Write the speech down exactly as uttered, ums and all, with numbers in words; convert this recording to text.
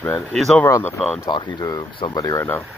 Man. He's over on the phone talking to somebody right now.